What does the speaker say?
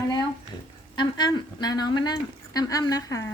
เร็ว อ้ำอ้ำนะน้องมานั่งอ้ำอ้ำนะคะ